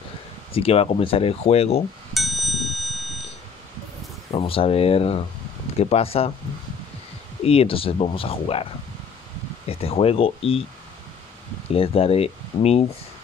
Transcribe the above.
Así que va a comenzar el juego. Vamos a ver qué pasa. Y entonces vamos a jugar este juego y les daré mis